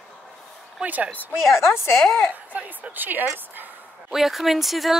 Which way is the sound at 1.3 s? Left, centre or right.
Left.